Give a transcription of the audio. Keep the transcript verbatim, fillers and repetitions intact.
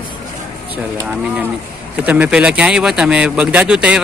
ચલો, આમીન આમીન. તો તમે પેલા ક્યાં આવ્યા? તમે બગદાદ આવ્યા?